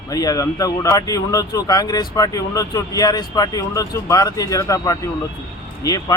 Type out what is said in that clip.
మరి అదంతా కూడా పార్టీ ఉండొచ్చు, కాంగ్రెస్ పార్టీ ఉండొచ్చు, టీఆర్ఎస్ పార్టీ ఉండొచ్చు, భారతీయ జనతా పార్టీ ఉండొచ్చు, ఏ పార్టీ.